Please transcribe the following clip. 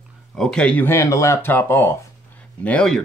Okay, you hand the laptop off. Now you're